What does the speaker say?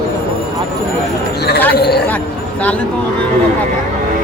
48। তাহলে তো।